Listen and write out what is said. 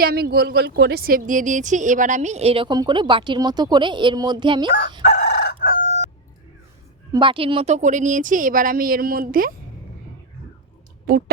আমি গোল গোল করে শেপ দিয়ে দিয়েছি। এবার আমি এরকম করে বাটির মতো করে এর মধ্যে আমি বাটির মতো করে নিয়েছি। এবার আমি এর মধ্যে পুরটা।